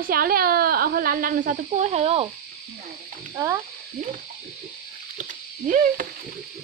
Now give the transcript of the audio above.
Xéo lẹ, au hảư lan lăng sa tu pu hảư.